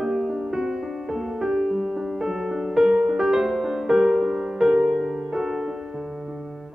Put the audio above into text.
(no speech)